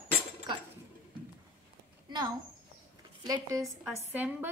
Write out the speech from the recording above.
Cut. Now let us assemble.